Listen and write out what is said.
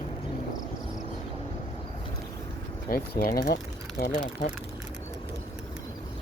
สวยๆนะครับ ตัวแรกครับ